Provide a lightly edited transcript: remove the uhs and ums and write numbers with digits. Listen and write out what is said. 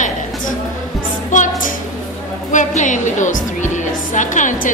Like that. But we're playing with those 3 days. I can't tell.